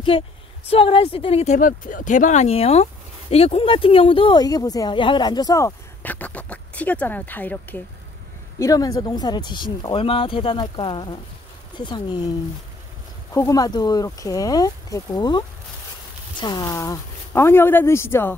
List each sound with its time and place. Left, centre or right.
0.1 s speech: left
13.3 s speech: centre